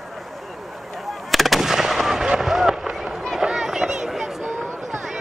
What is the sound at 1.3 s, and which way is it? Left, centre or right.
Gunshot, centre.